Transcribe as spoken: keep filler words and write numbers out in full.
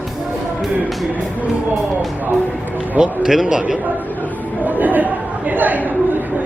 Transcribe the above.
어? 되는 거 아니야?